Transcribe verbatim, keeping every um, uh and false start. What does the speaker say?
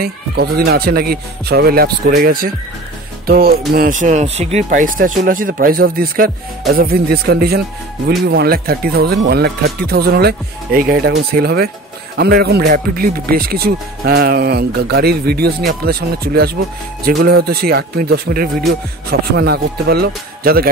কতদিন আছে নাকি সবে ল্যাপস করে গেছে। তো শীঘ্রই প্রাইসটা চলে আসি। The price of this car as of in this condition will be one lakh thirty thousand. One lakh thirty thousand হলে এই গাড়িটা এখন সেল হবে। আমরা এরকম র্যাপিডলি বেশ কিছু গাড়ির ভিডিওস নিয়ে আপনাদের সামনে চলে আসবো, যেগুলো হয়তো সেই আট মিনিট দশ মিনিটের ভিডিও সবসময় না করতে পারলেও যাতে।